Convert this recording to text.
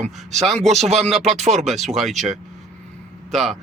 Sam głosowałem na Platformę, słuchajcie. Ta.